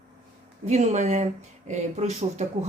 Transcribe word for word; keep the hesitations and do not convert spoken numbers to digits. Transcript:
Він у мене пройшов таку